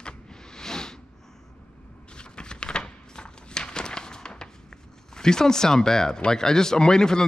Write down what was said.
These don't sound bad. Like, I'm waiting for them